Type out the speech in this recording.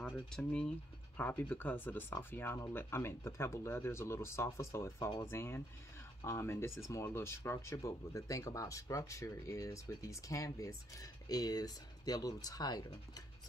To me, probably because of the Saffiano, I mean the pebble leather is a little softer, so it falls in. And this is more a little structure. But the thing about structure is with these canvas is they're a little tighter.